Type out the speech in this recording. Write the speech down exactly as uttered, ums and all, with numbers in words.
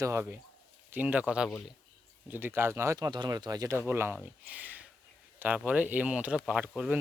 হবে তিনটা কথা বলে। যদি কাজ না হয় তোমার ধর্মের হয়, যেটা বললাম আমি। তারপরে এই মন্ত্রটা পাঠ করবেন।